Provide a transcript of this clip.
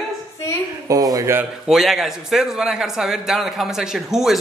Sí. Oh my God. Well, yeah, guys, ustedes nos van a dejar saber down in the comment section who is